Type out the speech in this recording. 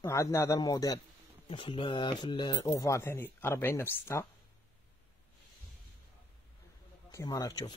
عندنا هذا الموديل في ال ovale ثاني 40 في 6 كيما راك تشوف.